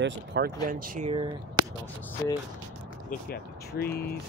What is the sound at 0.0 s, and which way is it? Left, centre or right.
Speech, right.